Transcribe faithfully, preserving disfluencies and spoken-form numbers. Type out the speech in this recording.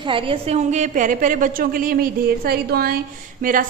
खैरियत से होंगे। प्यारे प्यारे बच्चों के लिए मेरी ढेर सारी दुआएं। मेरा।